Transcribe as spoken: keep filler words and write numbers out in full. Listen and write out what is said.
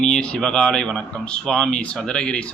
இனிய சிவகாலை வணக்கம். சுவாமி சதுரகிரி.